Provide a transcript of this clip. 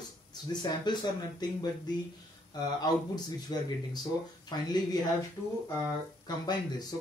So the samples are nothing but the outputs which we are getting. So finally we have to combine this. So